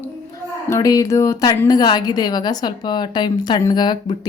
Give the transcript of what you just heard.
ನೋಡಿ, ಇದು ತಣ್ಣಗಾಗಿದೆ. ಇವಾಗ ಸ್ವಲ್ಪ ಟೈಮ್ ತಣ್ಣಗಾಗಕ್ಕೆ ಬಿಟ್ಟು.